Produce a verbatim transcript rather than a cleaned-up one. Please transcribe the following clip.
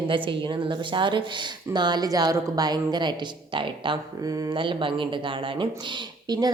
എന്താ ചെയ്യണമെന്നുള്ളത്. പക്ഷെ ആ ഒരു നാല് ജാറൊക്കെ ഭയങ്കരമായിട്ട് ഇഷ്ടമായിട്ടാണ്, നല്ല ഭംഗിയുണ്ട് കാണാൻ. പിന്നെ.